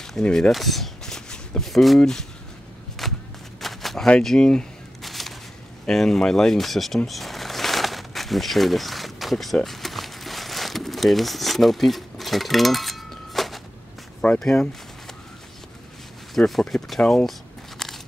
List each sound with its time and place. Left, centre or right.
0.0 s speech: centre
3.0 s a sound: centre
5.9 s speech: centre
7.1 s a sound: centre
14.4 s speech: centre
16.3 s speech: centre
17.1 s crumpling: centre